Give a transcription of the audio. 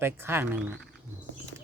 ไปข้างหนึ่ง